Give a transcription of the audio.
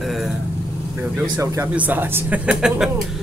Meu Deus do céu, que amizade.